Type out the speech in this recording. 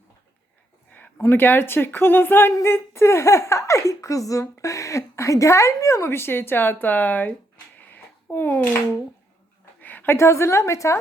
Onu gerçek kola zannetti. Ay kuzum. Ay, gelmiyor mu bir şey Çağatay? Oo. Hadi hazırla Metehan.